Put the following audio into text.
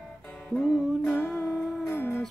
Who knows?